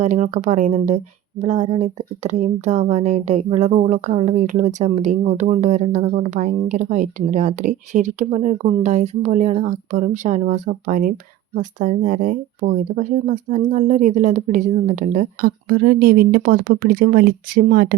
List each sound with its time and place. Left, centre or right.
0.0 s speech: right